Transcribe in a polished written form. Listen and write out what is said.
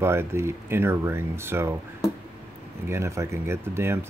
by the inner ring. So again, if I can get the damn